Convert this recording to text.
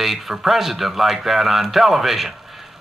For president like that on television.